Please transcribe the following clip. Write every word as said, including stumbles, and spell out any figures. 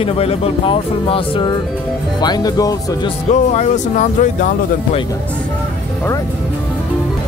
Available, powerful master, find the gold. So just go iOS and Android, download and play, guys. All right.